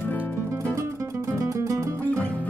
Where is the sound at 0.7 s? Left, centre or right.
Right.